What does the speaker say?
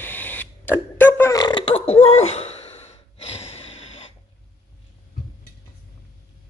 Porco qua.